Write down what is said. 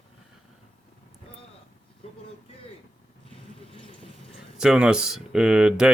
Це у нас